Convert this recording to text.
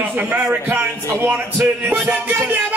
Americans, I want to tell you something.